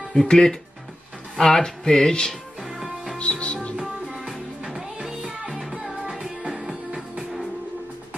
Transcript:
You click add page.